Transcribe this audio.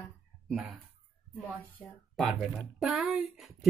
না। মশা। পারবে না তাই।